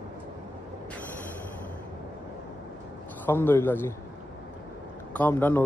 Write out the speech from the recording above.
अल्हम्दुलिल्लाह जी, काम डन हो।